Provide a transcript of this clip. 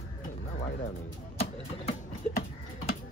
என்ன வாயிடா நீ?